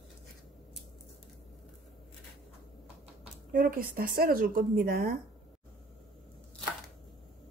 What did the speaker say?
이렇게 해서 다 썰어 줄 겁니다.